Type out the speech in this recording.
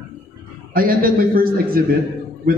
I ended my first exhibit with